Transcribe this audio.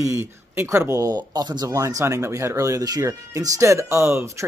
The incredible offensive line signing that we had earlier this year, instead of